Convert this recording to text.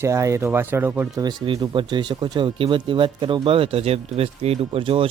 છે. આ એનો વાસણો પણ તમે સ્ક્રીન ઉપર જોઈ શકો છો. કિંમતની વાત કરવામાં આવે તો જેમ તમે સ્ક્રીન ઉપર જોવો.